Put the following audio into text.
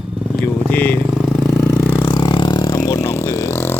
อยู่ที่ ตำบลหนองผือ